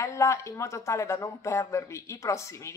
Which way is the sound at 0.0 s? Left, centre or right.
Left.